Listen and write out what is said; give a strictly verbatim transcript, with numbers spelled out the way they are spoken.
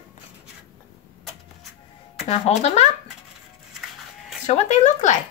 Now hold them up. Show what they look like.